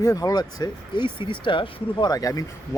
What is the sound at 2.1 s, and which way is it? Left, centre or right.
Speech, left.